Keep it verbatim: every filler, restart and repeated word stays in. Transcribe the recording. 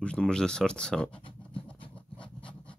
Os números da sorte são.